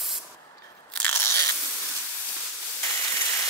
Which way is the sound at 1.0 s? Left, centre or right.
Left.